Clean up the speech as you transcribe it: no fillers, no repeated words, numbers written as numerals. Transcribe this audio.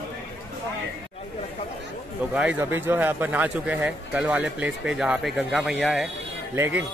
तो गाइज अभी जो है अपन आ चुके हैं कल वाले प्लेस पे जहाँ पे गंगा मैया है, लेकिन।